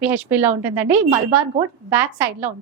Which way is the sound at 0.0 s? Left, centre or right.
Centre.